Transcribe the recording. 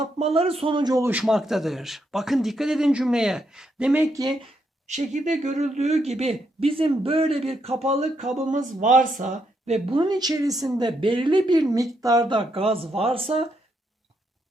Çarpmaları sonucu oluşmaktadır. Bakın, dikkat edin cümleye. Demek ki şekilde görüldüğü gibi bizim böyle bir kapalı kabımız varsa ve bunun içerisinde belirli bir miktarda gaz varsa.